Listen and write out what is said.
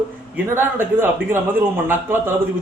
என்னடா நடக்குது அப்படிங்கிற மாதிரி ரொம்ப நக்கலா தளபதி.